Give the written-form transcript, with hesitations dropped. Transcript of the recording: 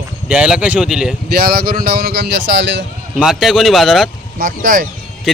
द्यायला कशी होतील हे? द्यायला करून टाकू कमी जास्त आले तर. मागताय कोणी बाजारात? मागताय.